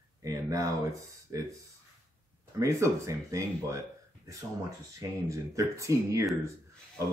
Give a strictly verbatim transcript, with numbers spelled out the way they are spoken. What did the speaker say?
And now it's, it's, I mean, it's still the same thing, but so much has changed in thirteen years of.